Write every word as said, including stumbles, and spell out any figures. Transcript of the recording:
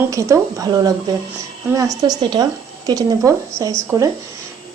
খেতেও ভালো লাগবে। আমি আস্তে আস্তে এটা কেটে নেব সাইজ করে।